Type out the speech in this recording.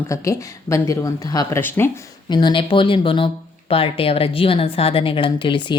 ಅಂಕಕ್ಕೆ ಬಂದಿರುವಂತಹ ಪ್ರಶ್ನೆ. ಇನ್ನು ನೆಪೋಲಿಯನ್ ಬೊನಪಾರ್ಟೆ ಅವರ ಜೀವನದ ಸಾಧನೆಗಳನ್ನು ತಿಳಿಸಿ.